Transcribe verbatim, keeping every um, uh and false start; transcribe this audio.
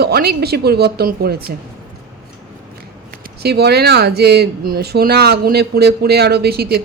অনেক বেশি পরিবর্তন করেছে। সেই বলে না যে সোনা আগুনে পুড়ে পুড়ে আরও বেশি।